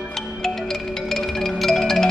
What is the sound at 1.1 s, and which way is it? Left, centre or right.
Music, centre.